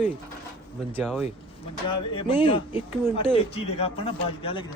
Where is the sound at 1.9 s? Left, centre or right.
Centre.